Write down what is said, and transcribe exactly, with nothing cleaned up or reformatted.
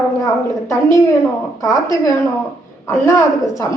அவங்க அவங்களுக்கு தண்ணி வேணும், காற்று வேணும், எல்லாம் அதுக்கு சம்.